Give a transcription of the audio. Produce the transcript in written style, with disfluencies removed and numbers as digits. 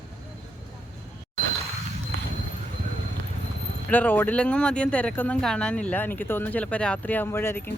ഇവിടെ റോഡിലെങ്ങും അധികം തിരക്കൊന്നും കാണാനില്ല. എനിക്ക് തോന്നുന്നു ചിലപ്പോൾ രാത്രിയാകുമ്പോഴായിരിക്കും.